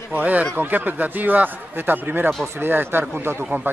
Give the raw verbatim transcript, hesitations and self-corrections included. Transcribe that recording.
Eder, ¿con qué expectativa esta primera posibilidad de estar junto a tus compañeros?